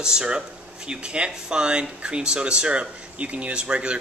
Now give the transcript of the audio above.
Syrup. If you can't find cream soda syrup, you can use regular